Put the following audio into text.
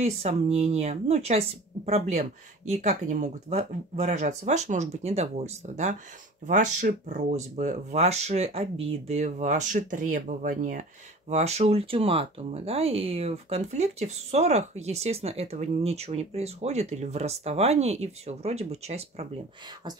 Сомнения, ну, часть проблем. И как они могут выражаться? Ваше, может быть, недовольство, да, ваши просьбы, ваши обиды, ваши требования, ваши ультиматумы, да, и в конфликте, в ссорах, естественно, этого ничего не происходит, или в расставании, и все, вроде бы часть проблем. А с